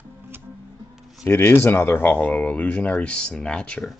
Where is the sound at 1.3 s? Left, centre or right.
Left; by 3.8 s centre.